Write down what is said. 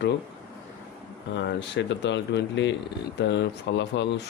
আর সেটা তো আলটিমেটলি তার ফলাফল।